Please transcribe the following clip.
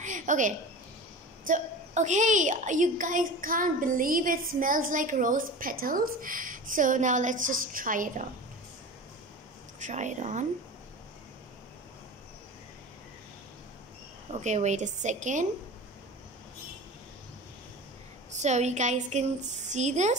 Okay, so, okay, you guys can't believe it smells like rose petals. So now let's just try it on. Try it on. Okay, wait a second. So you guys can see this.